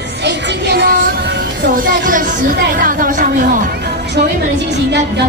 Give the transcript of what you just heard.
哎，今天呢，走在这个时代大道上面哦，球员们的心情应该比较。